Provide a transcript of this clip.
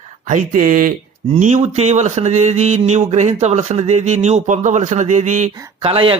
అయితే నీవు చేయవలసినదేది, నీవు గ్రహించవలసినదేది, నీవు పొందవలసినదేది? కలయ.